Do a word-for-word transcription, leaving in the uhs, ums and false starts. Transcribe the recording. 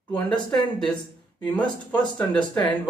To understand this, we must first understand